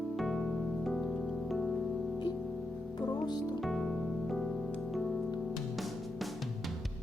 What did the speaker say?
І просто.